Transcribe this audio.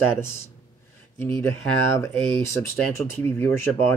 Status. You need to have a substantial TV viewership audience.